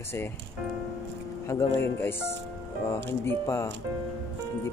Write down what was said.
Kasi hanggang ngayon guys, hindi pa.